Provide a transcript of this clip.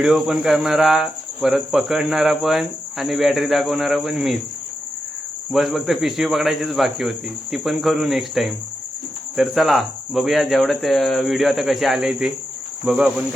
Video पण करणारा, परत पकडणारा पण आणि बॅटरी दाखवणारा पण मीच. बस, फक्त पिशवी पकडायचीच बाकी होती, ती पण करू नेक्स्ट टाईम. तर चला बघूया, जेवढं ते व्हिडिओ आता कसे आले ते बघू आपण.